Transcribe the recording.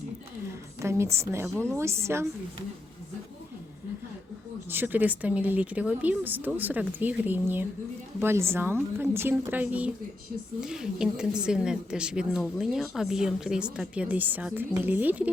Та міцне волосся. 400 мл об'єм 142 гривні. Бальзам Пантін траві. Інтенсивне теж відновлення, об'єм 350 мл.